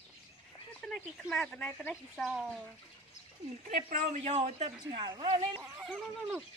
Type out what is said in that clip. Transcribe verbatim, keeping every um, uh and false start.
តនេះគេខ្មៅតនេះតនេះគេស គ្នាប្រូមកយកទៅឆ្ងល់លេ នោះនោះនោះ។